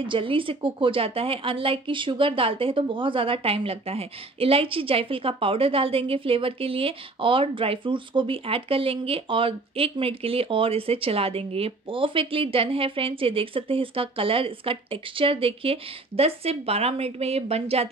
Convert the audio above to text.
जल्दी से कुक हो जाता है, अनलाइक कि शुगर डालते हैं तो बहुत ज़्यादा टाइम लगता है। इलायची जायफल का पाउडर डाल देंगे फ्लेवर के लिए और ड्राई फ्रूट्स को भी ऐड कर लेंगे और 1 मिनट के लिए और इसे चला देंगे। ये परफेक्टली डन है फ्रेंड्स। ये देख सकते हैं इसका कलर, इसका टेक्सचर देखिए, 10 से 12 मिनट में ये बन जाता।